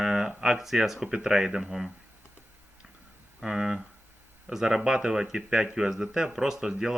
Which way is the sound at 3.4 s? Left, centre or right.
Centre.